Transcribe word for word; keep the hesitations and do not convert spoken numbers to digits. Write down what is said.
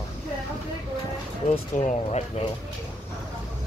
It was still alright though.